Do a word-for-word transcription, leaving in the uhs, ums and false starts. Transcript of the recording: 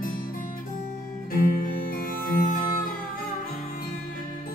(no speech)